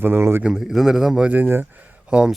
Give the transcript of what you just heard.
ഇപ്പം നമ്മൾ നിൽക്കുന്നത്. ഇതെന്തൊരു സംഭവം വെച്ച് കഴിഞ്ഞാൽ ഹോം.